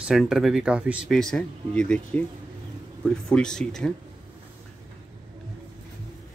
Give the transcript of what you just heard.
Centre में भी काफ़ी स्पेस है, ये देखिए पूरी फुल सीट है।